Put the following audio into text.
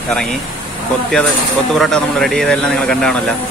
ഇറങ്ങി. കൊത്തു പൊറോട്ട നമ്മൾ റെഡി ചെയ്തെല്ലാം നിങ്ങൾ കണ്ടു കാണുമല്ലോ.